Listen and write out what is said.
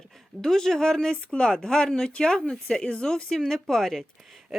Дуже гарний склад, гарно тягнуться і зовсім не парять.